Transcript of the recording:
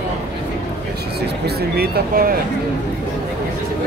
Ще си изпуснем митапа, бе.